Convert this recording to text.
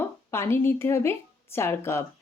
পানি নিতে হবে 4 কাপ।